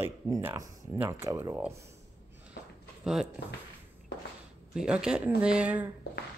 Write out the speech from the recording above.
Like, no, not go at all. But we are getting there.